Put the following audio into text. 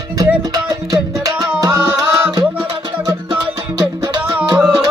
చేరుతాయి వెన్నెలా, రోగాలంతా కొడతాయి వెన్నెలా.